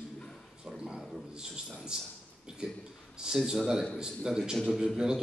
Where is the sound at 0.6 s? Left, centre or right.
Centre.